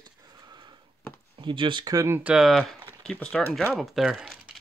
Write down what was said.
He just couldn't keep a starting job up there.